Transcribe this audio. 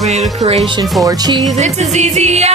Made a creation for cheese. It's as easy.